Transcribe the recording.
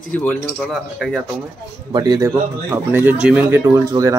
चीज़ बोलने में थोड़ा अटक जाता हूँ मैं, बट ये देखो अपने जो जिमिंग के टूल्स वगैरह।